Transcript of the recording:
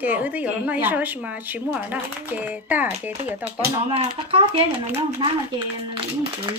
Chị ư tôi nó nói sao mà chỉ mua nó chị ta chị tôi giờ tao có nó mà có thế thì nó nhớ nó mà chị.